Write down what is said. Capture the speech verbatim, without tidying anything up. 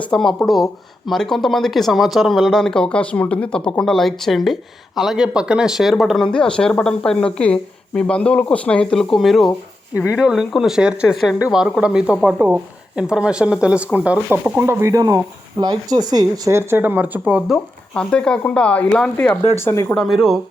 చేస్తాం. అప్పుడు మరికొంతమందికి సమాచారం వెళ్ళడానికి అవకాశం ఉంటుంది. తప్పకుండా లైక్ చేయండి. అలాగే పక్కనే షేర్ బటన్ ఉంది. ఆ షేర్ బటన్ పైన నొక్కి మీ బంధువులకు, స్నేహితులకు మీరు ఈ వీడియో లింకును షేర్ చేసేయండి. వారు కూడా మీతో పాటు ఇన్ఫర్మేషన్ తెలుసుకుంటారు. తప్పకుండా వీడియోను లైక్ చేసి షేర్ చేయడం మర్చిపోవద్దు. అంతేకాకుండా ఇలాంటి అప్డేట్స్ అన్నీ కూడా మీరు.